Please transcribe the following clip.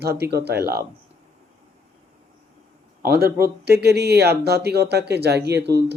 আধ্যাত্মিকতায় লাভ। আমাদের প্রত্যেকেরই এই আধ্যাত্মিকতাকে জাগিয়ে তুলতে।